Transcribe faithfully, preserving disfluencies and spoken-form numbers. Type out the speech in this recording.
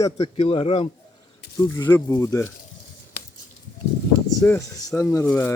Десяток кілограм тут вже буде. Це Санрайз.